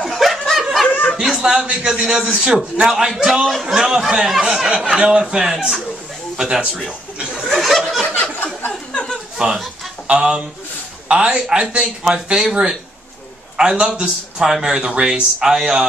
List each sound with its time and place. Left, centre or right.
0.0 s snicker: centre
0.8 s chuckle: left
1.2 s a man's voice: centre
7.5 s chuckle: centre
8.6 s chuckle: centre
9.4 s speech: centre
13.6 s speech: centre